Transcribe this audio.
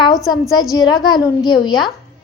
पाव चमचा जिरा घालून घेऊया.